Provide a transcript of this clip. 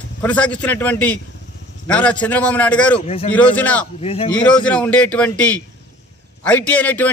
కొనసాగిస్తున్నటువంటి నారా చంద్రబాబు నాయుడు గారు ఈ రోజున ఉండేటువంటి IT అనేటువంటి.